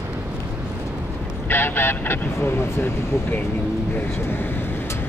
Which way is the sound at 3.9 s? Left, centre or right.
Left.